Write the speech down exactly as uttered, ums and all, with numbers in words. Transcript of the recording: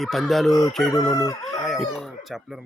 ఈ పందాలు చేయడంలోను. అలా ఎవరు చెప్పలేరు.